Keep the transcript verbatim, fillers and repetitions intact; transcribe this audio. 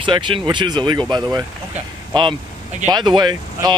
Section, which is illegal, by the way. Okay. Um, Again, by the way, uh,